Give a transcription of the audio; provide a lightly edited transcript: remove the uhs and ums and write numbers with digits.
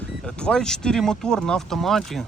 2,4 мотор на автоматі.